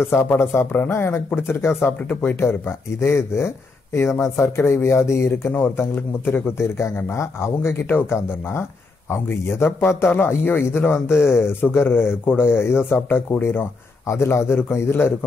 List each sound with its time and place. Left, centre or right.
0.0 s speech: left
5.5 s speech: left